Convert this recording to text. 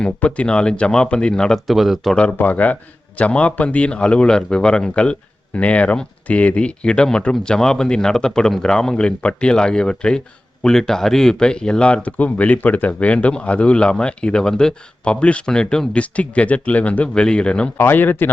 34 ஜமாபந்தி நடத்துவது தொடர்பாக ஜமாபந்தியின் அலுவலர் விவரங்கள், நேரம், தேதி, இடம் மற்றும் ஜமாபந்தி நடத்தப்படும் கிராமங்களின் பட்டியல் ஆகியவற்றை உள்ளிட்ட அறிவிப்பை எல்லாத்துக்கும் வெளிப்படுத்த வேண்டும். அதுவும் இல்லாமல் இதை வந்து பப்ளிஷ் பண்ணிட்டும் டிஸ்ட்ரிக்ட் கெஜெட்டில் வந்து வெளியிடணும்.